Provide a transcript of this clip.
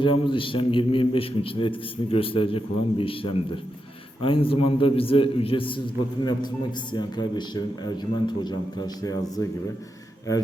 Yapacağımız işlem 20-25 gün içinde etkisini gösterecek olan bir işlemdir. Aynı zamanda bize ücretsiz bakım yaptırmak isteyen kardeşlerim, Ercüment Hocam karşıda yazdığı gibi.